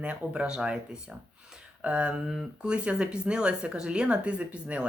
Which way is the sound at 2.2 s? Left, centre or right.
Centre.